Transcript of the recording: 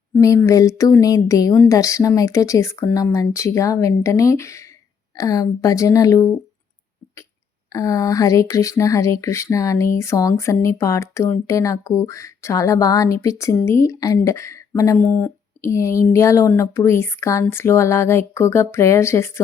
మేము వెళ్తూనే దేవుని దర్శనం అయితే చేసుకున్నాం మంచిగా. వెంటనే భజనలు, హరే కృష్ణ హరే కృష్ణ అని సాంగ్స్ అన్నీ పాడుతూ ఉంటే నాకు చాలా బాగా అనిపించింది. అండ్ మనము ఇండియాలో ఉన్నప్పుడు ఇస్కాన్స్లో అలాగా ఎక్కువగా ప్రేయర్ చేస్తూ.